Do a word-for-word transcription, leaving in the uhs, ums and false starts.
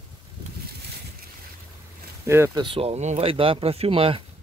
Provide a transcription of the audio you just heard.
É, pessoal, não vai dar para filmar.